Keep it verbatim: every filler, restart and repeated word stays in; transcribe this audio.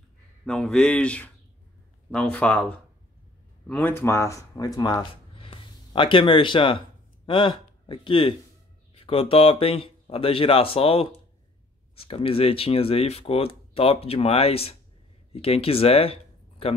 Não vejo, não falo. Muito massa, muito massa. Aqui, merchan. Hã? Aqui. Ficou top, hein? Lá da Girassol. As camisetinhas aí, ficou top demais. E quem quiser,